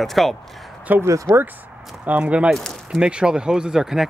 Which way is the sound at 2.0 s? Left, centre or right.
Right.